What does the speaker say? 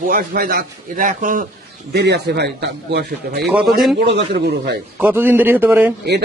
বয়স ভাই দাঁত এটা এখনো দেরি আছে ভাই, বয়স হতে ভাই। কতদিন? বড় জাতের গরু ভাই। কতদিন দেরি হতে পারে? এটা?